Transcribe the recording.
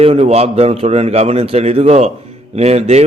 దేవుని వాగ్దానం చూడండి, గమనించండి. ఇదిగో నేను.